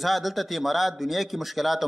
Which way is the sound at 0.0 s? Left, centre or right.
Centre.